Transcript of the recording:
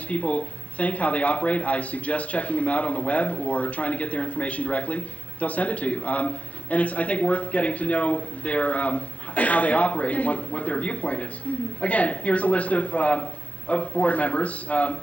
People think, how they operate. I suggest checking them out on the web or trying to get their information directly. They'll send it to you. And it's, I think, worth getting to know their how they operate and what their viewpoint is. Again, here's a list of board members.